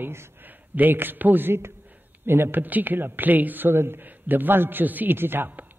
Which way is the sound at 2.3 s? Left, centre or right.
Right.